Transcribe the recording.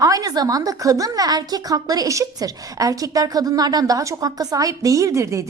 Aynı zamanda kadın ve erkek hakları eşittir. Erkekler kadınlardan daha çok hakka sahip değildir dedi.